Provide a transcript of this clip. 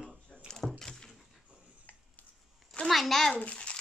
It's on my nose.